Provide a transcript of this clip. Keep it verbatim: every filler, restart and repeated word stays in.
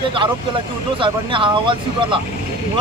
एक आरोप केला की उद्धव साहेबांनी हा अहवाल स्वीकारला.